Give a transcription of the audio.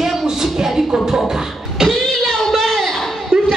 Sehemu zike alikotoka. Kila ubaya.